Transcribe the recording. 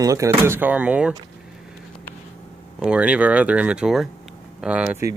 Looking at this car more or any of our other inventory, if you